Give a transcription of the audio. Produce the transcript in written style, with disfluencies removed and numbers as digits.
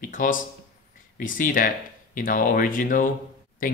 Because we see that in our original thing